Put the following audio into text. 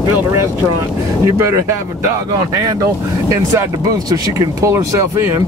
Build a restaurant, you better have a doggone handle inside the booth so she can pull herself in.